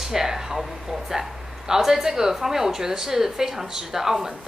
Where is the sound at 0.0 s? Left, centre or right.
Centre.